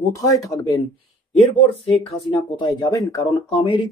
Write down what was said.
কোথায় থাকবেন? এরপর শেখ হাসিনা কোথায় যাবেন? কারণ আমেরিকা।